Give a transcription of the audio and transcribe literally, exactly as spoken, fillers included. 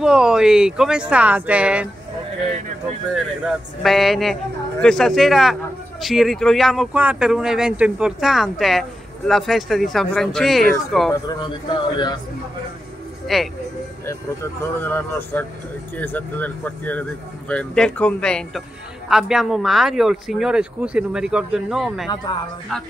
Voi come state? Ok, tutto bene, grazie. Bene, questa sera ci ritroviamo qua per un evento importante, la festa di San Francesco, San Francesco, patrono d'Italia. Eh. È protettore della nostra chiesa del quartiere del convento. Del convento. Abbiamo Mario, il signore, scusi, non mi ricordo il nome. Natale.